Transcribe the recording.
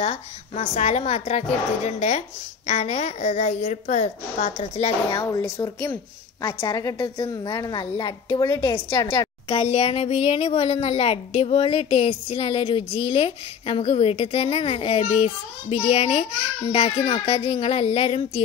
മസാല മാത്രമാക്കി എടുത്തിട്ടുണ്ട്. ഞാൻ ഈ ഒരു പാത്രത്തിലാക്കി ഞാൻ ഉള്ളി സുർക്കിയും അച്ചാറൊക്കെ ഇട്ട് തിന്നാണ്. നല്ല അടിപൊളി ടേസ്റ്റാണ്. കല്യാണ ബിരിയാണി പോലെ നല്ല അടിപൊളി ടേസ്റ്റിൽ നല്ല രുചിയിൽ നമുക്ക് വീട്ടിൽ തന്നെ ബീഫ് ബിരിയാണി ഉണ്ടാക്കി നോക്കാൻ നിങ്ങളെല്ലാവരും.